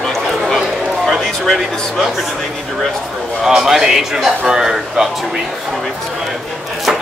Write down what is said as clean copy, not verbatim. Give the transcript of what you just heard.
Are these ready to smoke or do they need to rest for a while? I'd age them for about 2 weeks. 2 weeks, okay.